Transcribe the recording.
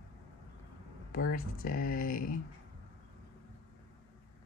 Birthday.